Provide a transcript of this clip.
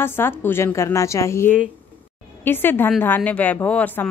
साथ पूजन करना चाहिए। इससे धन धान्य वैभव और सम्मान।